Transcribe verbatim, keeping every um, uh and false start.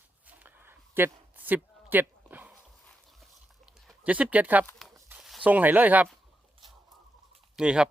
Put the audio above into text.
เจ็ดสิบเจ็ด เจ็ดสิบเจ็ดครับ ส่งให้เลยครับ นี่ครับ